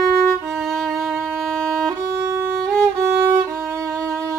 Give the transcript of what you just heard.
(no speech)